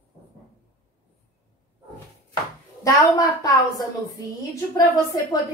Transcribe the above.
Dá uma pausa no vídeo para você poder